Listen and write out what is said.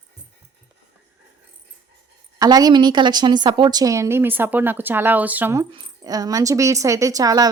అలాగే mini కలెక్షన్ని support చేయండి. మీ support నాకు చాలా అవసరము. మంచి బీడ్స్ అయితే చాలా.